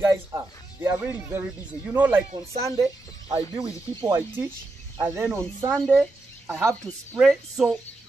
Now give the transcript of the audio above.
Guys are, they are really very busy. You know, like on Sunday, I be with people I teach, and then on Sunday, I have to spray. So